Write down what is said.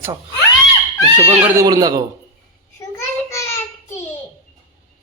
शुभंकरोती बोलून दाखव. शुगर करायची.